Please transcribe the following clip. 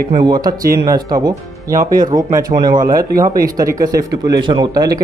में हुआ था, चेन मैच था वो, यहाँ पे रोप मैच होने वाला है। तो यहाँ पे इस तरीके से स्टिपुलेशन होता है। लेकिन।